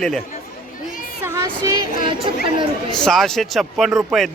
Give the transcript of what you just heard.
656 रुपये. 656 रुपये.